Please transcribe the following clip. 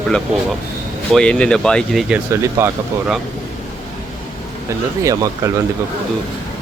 உள்ள போவோம். போய் என்னென்ன பைக் நிற்கன்னு சொல்லி பார்க்க போகிறோம். நிறைய மக்கள் வந்து இப்போ புது.